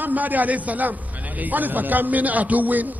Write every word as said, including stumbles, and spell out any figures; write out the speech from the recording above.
Mahdi alayhi salam, wọ́n ní fàkà mí ní àdúwìn.